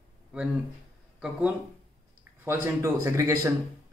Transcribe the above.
When cocoon falls into segregation.